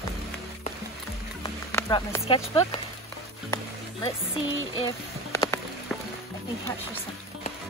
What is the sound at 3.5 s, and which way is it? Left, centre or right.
Music, centre.